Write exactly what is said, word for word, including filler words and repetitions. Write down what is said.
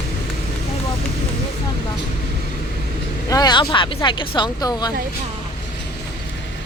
ไปบอกไปกินอเมซอนบ่ เอาเอาผ้าไปใส่แค่สองตัวก่อน ใส่ผ้า